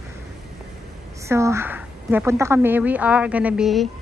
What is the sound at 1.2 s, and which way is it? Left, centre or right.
A woman's voice, centre.